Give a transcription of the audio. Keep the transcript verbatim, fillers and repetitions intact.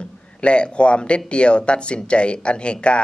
ແລະ ຄວາມເດັດດ່ຽວຕັດສິນໃຈອັນແຮງກ້າ.